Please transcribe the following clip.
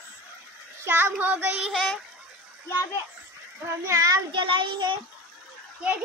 शाम हो गई है, यहाँ पे हमने आग जलाई है। ये।